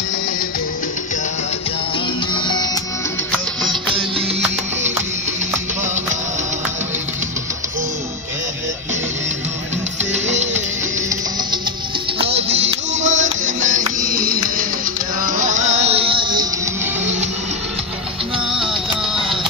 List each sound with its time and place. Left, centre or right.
2.3 s music: centre
10.1 s music: right
12.2 s music: right